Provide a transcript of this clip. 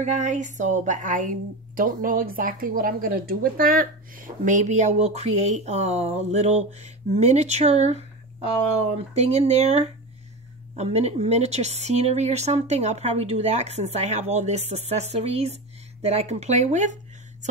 Guys. So, but I don't know exactly what I'm gonna do with that. Maybe I will create a little miniature thing in there, a miniature scenery or something. I'll probably do that since I have all this accessories that I can play with.